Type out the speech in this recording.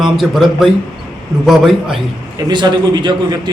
નામ છે ભરતભાઈ લુભાભાઈ આહિર. એમની સાથે કોઈ બીજા કોઈ વ્યક્તિ?